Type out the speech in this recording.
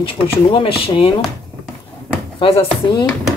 A gente continua mexendo. Faz assim.